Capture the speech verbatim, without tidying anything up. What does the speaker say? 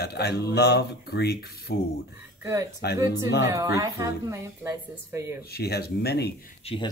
I love Greek food. Good. I Good to know. love Greek I have food. Many places for you. She has many. She has.